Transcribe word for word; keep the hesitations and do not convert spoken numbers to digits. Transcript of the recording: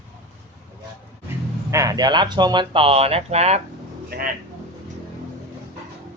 อ่าเดี๋ยวรับชมกันต่อนะครับนะฮะ